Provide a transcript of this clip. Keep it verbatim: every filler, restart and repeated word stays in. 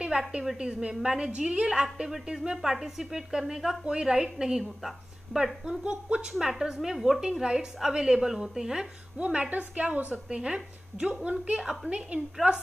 Activities में, managerial activities में participate करने का कोई राइट नहीं होता, बट उनको कुछ मैटर्स में voting rights available होते हैं। वो मैटर्स क्या हो सकते हैं? जो उनके अपने इंटरेस्ट।